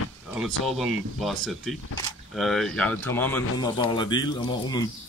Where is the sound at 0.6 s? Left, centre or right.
Centre.